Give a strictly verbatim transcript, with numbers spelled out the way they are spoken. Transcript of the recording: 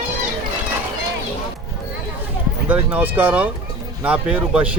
అందరికి నమస్కారం. నా పేరు బషీర్.